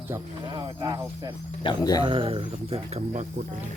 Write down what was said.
Chập. ចប់ចេះ កំចេះកំបាគុតអី។